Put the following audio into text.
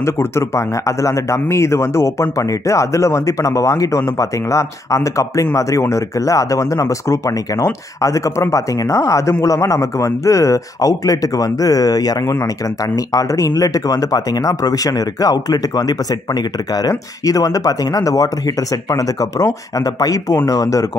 வந்து கொடுத்துருப்பாங்க. அதில் அந்த டம்மி இது வந்து ஓப்பன் பண்ணிவிட்டு அதில் வந்து இப்போ நம்ம வாங்கிட்டு வந்தோம் பார்த்தீங்களா, அந்த கப்ளிங் மாதிரி ஒன்று இருக்குல்ல, அதை வந்து நம்ம ஸ்க்ரூ பண்ணிக்கணும். அதுக்கப்புறம் பார்த்தீங்கன்னா அது மூலமாக நமக்கு வந்து அவுட்லெட்டுக்கு வந்து இறங்கும்னு நினைக்கிறேன் தண்ணி. ஆல்ரெடி இன்லெட்டுக்கு வந்து பார்த்தீங்கன்னா ப்ரொவிஷன் இருக்குது, அவுட்லெட்டுக்கு வந்து இப்போ செட் பண்ணிக்கிட்டு இருக்காரு. இது வந்து பார்த்தீங்கன்னா அந்த water heater set பண்ணதுக்கப்புறம் அந்த பைப் ஒன்று வந்து இருக்கும்.